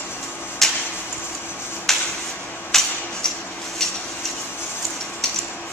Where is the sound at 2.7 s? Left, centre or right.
Centre.